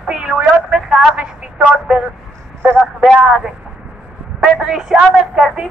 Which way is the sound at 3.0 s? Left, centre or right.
Centre.